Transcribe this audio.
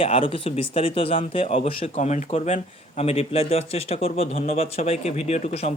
আরও কিছু বিস্তারিত জানতে অবশ্যই কমেন্ট করবেন, আমি রিপ্লাই দেওয়ার চেষ্টা করব। ধন্যবাদ সবাইকে ভিডিওটুকু।